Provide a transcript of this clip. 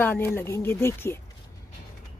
आने लगेंगे। देखिए।